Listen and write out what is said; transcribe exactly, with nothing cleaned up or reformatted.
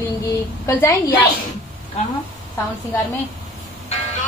लेंगी। कल जाएंगी आप? कहाँ? सावन सिंगार में।